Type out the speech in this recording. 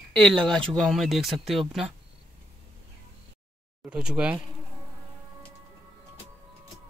ये लगा चुका हूँ मैं, देख सकते हो अपना हो चुका है।